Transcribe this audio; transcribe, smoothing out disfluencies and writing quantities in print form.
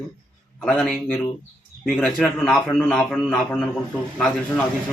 అలాగని మీరు మీకు నచ్చినట్లు నా ఫ్రెండ్, నా ఫ్రెండ్, నా ఫ్రెండ్ అనుకుంటూ నాకు తెలుసు, నాకు తెలుసు.